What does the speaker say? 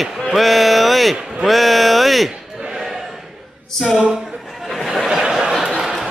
Willie, Willie. So.